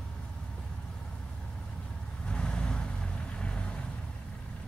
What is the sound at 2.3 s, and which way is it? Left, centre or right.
Vehicle, centre.